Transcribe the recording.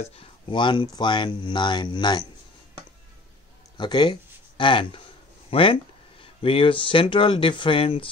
1.99. Okay, and when we use central difference